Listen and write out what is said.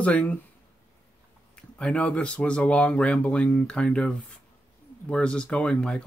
I know this was a long, rambling kind of, where is this going, Michael?